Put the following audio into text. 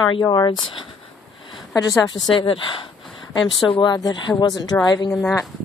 Our yards. I just have to say that I am so glad that I wasn't driving in that.